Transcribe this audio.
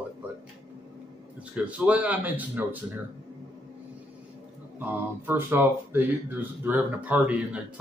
It, but it's good. So I made some notes in here. First off, they're having a party and they're